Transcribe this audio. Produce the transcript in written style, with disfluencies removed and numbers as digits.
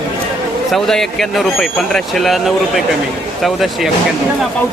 1491 रुपये, 1500ला 9 रुपये कमी, 1491.